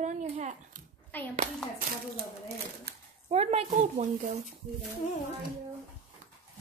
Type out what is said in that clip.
Put on your hat. I am. He has covers over there. Where'd my gold one go?